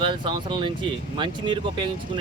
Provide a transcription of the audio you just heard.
సంవత్సరాల నుంచి మంచినీరుకు ఉపయోగించుకునే.